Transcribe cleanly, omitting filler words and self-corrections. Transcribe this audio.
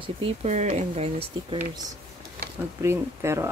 Paper and vinyl stickers mag-print. Pero